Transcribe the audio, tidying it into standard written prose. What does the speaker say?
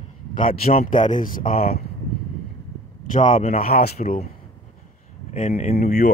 Got jumped at his job in a hospital in New York.